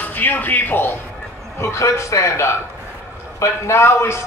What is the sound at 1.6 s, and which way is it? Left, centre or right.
A man's voice, left.